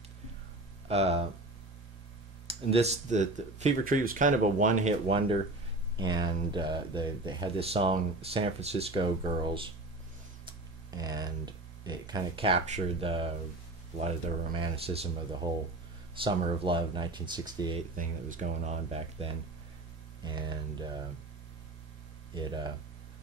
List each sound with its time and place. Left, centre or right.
0.8 s speech: right
2.4 s speech: right
10.9 s speech: centre
17.9 s speech: right
22.3 s speech: centre